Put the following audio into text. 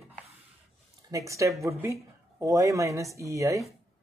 Next step would be OI minus EI.